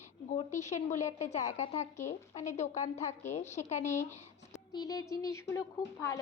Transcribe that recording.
গটি সেন বলে একটা জায়গা থাকে, মানে দোকান থাকে, সেখানে স্টিলের জিনিসগুলো খুব ভালো।